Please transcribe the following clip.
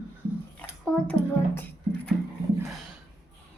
What?